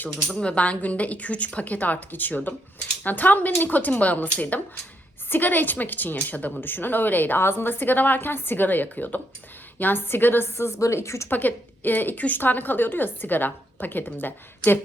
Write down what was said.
Yıldızım ve ben günde 2-3 paket artık içiyordum. Yani tam bir nikotin bağımlısıydım. Sigara içmek için yaşadığımı düşünün. Öyleydi. Ağzımda sigara varken sigara yakıyordum. Yani sigarasız böyle 2-3 paket, 2-3 tane kalıyordu ya sigara paketimde.